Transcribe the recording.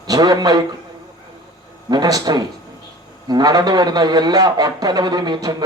GMI ministry നടന്നു വരുന്ന എല്ലാ ഒട്ടനവധി മീറ്റിംഗുകളും.